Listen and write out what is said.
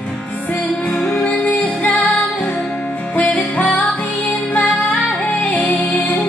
Sitting in this diner with a coffee in my hand.